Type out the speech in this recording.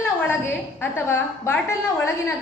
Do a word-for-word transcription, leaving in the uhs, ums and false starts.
ಒಳಗೆ ಅಥವಾ ಬಾಟಲ್ನ ಒಳಗಿನ.